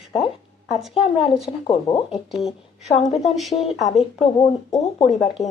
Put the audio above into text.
নমস্কার। আজকে আমরা আলোচনা করব একটি সংবেদনশীল, আবেগপ্রবণ ও পরিবার।